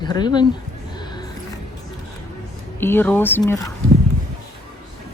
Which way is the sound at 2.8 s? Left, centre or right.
Centre.